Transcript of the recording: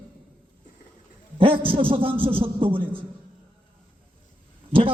100% সত্য বলেছে। যেটা।